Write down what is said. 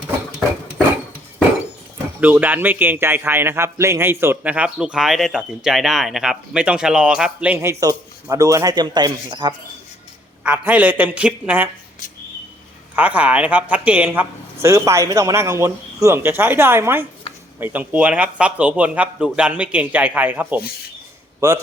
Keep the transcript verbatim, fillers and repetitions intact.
ดุดันไม่เกรงใจใครนะครับ เร่งให้สุดนะครับ ลูกค้าได้ตัดสินใจได้นะครับ ไม่ต้องชะลอครับ เร่งให้สุดมาดูกันให้เต็มๆนะครับ อัดให้เลยเต็มคลิปนะฮะ ค้าขายนะครับชัดเจนครับ ซื้อไปไม่ต้องมานั่งกังวล เครื่องจะใช้ได้ไหม ไม่ต้องกลัวนะครับทรัพย์โสพลครับดุดันไม่เกรงใจใครครับผม เบอร์